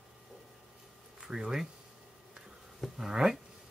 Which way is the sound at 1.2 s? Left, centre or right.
Centre.